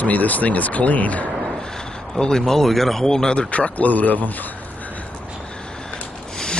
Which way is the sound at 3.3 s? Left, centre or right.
Left.